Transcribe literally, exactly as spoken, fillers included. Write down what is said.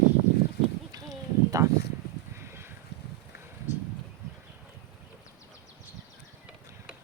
Так.